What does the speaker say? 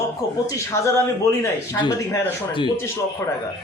লক্ষ 25,000 আমি বলি নাই, সাংবাদিক ভাইরা শোনেন, 25 লক্ষ টাকা।